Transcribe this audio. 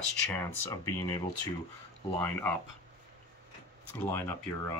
Chance of being able to line up your